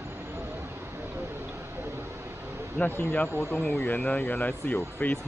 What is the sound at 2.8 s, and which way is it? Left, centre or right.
Speech, left.